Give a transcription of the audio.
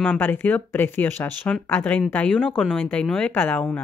Me han parecido preciosas, son a 31,99 cada una.